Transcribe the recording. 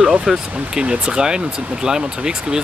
Office und gehen jetzt rein und sind mit Lime unterwegs gewesen.